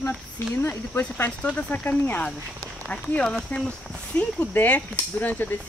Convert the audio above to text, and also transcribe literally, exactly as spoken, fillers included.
Na piscina e depois você faz toda essa caminhada. Aqui, ó, nós temos cinco decks durante a descida.